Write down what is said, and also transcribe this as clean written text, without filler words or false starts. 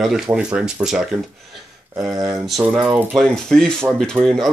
Another 20 frames per second. And so now playing Thief, I'm between.